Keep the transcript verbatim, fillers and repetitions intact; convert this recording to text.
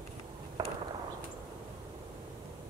(no speech)